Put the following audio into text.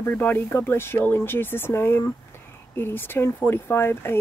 Everybody, God bless you all in Jesus' name. It is 10:45